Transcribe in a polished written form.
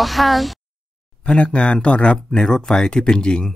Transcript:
Han. พนักงานต้อนรับในรถไฟที่เป็นหญิง